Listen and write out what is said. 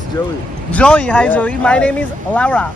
Joey. Joey, hi Joey. My name is Laura.